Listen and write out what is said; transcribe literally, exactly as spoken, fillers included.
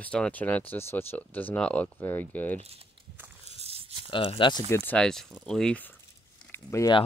Livistona chinensis, which does not look very good. Uh, that's a good sized leaf. But yeah.